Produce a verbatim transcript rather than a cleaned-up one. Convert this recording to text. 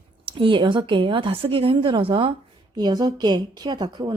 이 여섯 개예요. 다 쓰기가 힘들어서 이 여섯 개 키가 다 크구나.